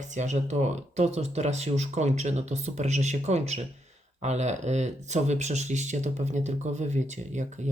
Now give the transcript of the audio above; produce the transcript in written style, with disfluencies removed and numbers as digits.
Że to, co teraz się już kończy, no to super, że się kończy, ale co wy przeszliście, to pewnie tylko wy wiecie, jak